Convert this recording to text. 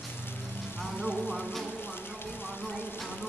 I know, I know, I know, I know, I know.